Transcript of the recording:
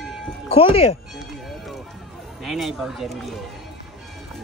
खोल दिए? नहीं नहीं, बहुत जरूरी है।